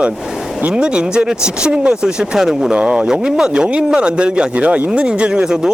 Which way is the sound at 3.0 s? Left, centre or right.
Centre.